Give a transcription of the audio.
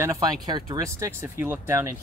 Identifying characteristics, if you look down in